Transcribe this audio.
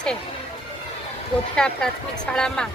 છે. ગોઠડા પ્રાથમિક શાળામાં.